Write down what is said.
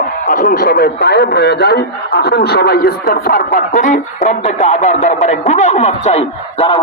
আসুন সবাই তায়েব হয়ে যাই, আসুন সবাই ইস্তেগফার পাঠ করি, রব্বে কাবার দরবারে গুনাহ মাফ চাই। যারা।